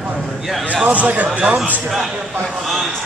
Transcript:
Yeah. Smells like a dumpster.